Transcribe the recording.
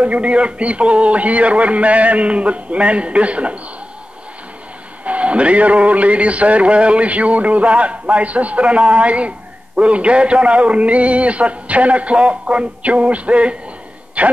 You dear people, here were men that meant business. And the dear old lady said, well, if you do that, my sister and I will get on our knees at 10 o'clock on Tuesday, 10